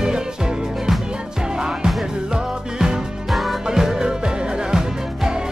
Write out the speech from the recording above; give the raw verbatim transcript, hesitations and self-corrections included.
A chance. I can love you a little bit better.